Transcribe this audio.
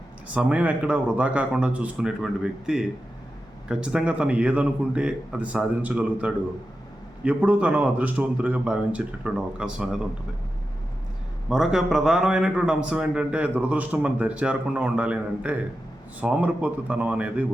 సమయం ఎక్కడ వృధా కాకుండా చూసుకునేటువంటి వ్యక్తి ఖచ్చితంగా తను ఏదనుకుంటే అది సాధించగలుగుతాడు. ఎప్పుడూ తను అదృష్టవంతుడిగా భావించేటటువంటి అవకాశం అనేది ఉంటుంది. మరొక ప్రధానమైనటువంటి అంశం ఏంటంటే, దురదృష్టం మన దరిచేరకుండా ఉండాలి అని అంటే సోమరిపోతుతనం అనేది.